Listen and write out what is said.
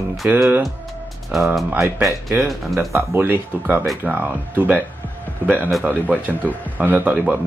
Ke iPad ke, anda tak boleh tukar background. Too bad. Too bad anda tak boleh buat macam tu. Anda tak boleh buat.